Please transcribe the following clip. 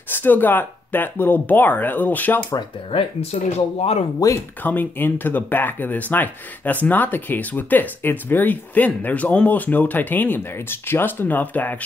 Still got that little bar, that little shelf right there, right? And so there's a lot of weight coming into the back of this knife. That's not the case with this. It's very thin. There's almost no titanium there. It's just enough to actually